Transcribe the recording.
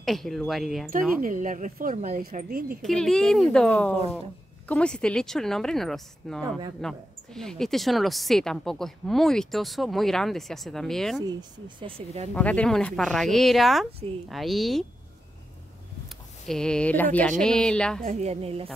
Es el lugar ideal, ¿no? Estoy en la reforma del jardín. Dije, ¡qué lindo! ¿Cómo es este lecho el nombre? No lo sé. No, no. Este yo no lo sé tampoco. Es muy vistoso, muy grande se hace también. Sí, sí, se hace grande. Acá tenemos una esparraguera. Sí. Ahí. Las dianelas. Las dianelas.